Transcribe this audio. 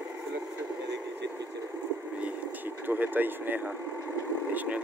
ये ठीक तो है त इसने, हाँ, इसने।